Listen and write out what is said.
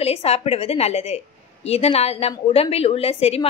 சாப்பிடுவது நல்லது. இதனால் நம் உடம்பில் உள்ள செரிமான